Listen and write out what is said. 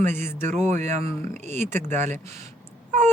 зі здоров'ям і так далі.